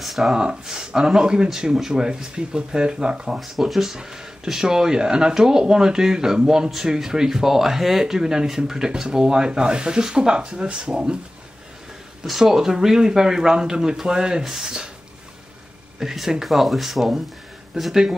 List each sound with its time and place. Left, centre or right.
0.0 s speech: centre
0.3 s speech: centre
3.3 s speech: centre; by 11.1 s right
12.3 s speech: centre
16.0 s speech: centre